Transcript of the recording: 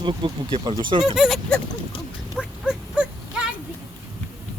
Bık bık bık yapar. Göster bakayım. Gel.